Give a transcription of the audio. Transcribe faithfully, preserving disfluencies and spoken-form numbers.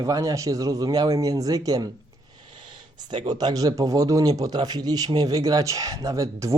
Się zrozumiałym językiem. Z tego także powodu nie potrafiliśmy wygrać nawet dwóch.